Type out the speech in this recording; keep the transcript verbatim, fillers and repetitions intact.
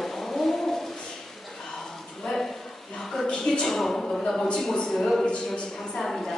오, 야, 정말 약간 기계처럼 너무나 멋진 모습 우리 준영 씨 감사합니다.